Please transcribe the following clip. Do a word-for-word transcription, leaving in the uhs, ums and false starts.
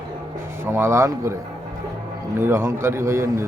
সমাধান করে নিরহংকারী হয়ে।